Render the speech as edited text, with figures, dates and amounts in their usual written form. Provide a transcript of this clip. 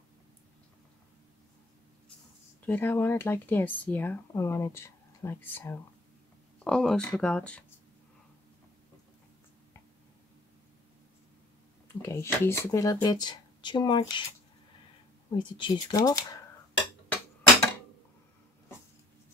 Did I want it like this? Yeah, I want it like so. Almost forgot. Okay, she's a little bit too much with the cheesecloth.